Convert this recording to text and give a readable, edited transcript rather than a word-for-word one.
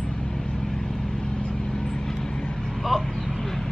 Oh.